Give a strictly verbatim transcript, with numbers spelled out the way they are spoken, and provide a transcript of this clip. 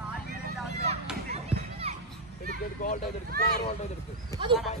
എടുക്ക് എടുക്ക്, hold ചെയ്തെടുക്ക്, player hold ചെയ്തെടുക്ക്.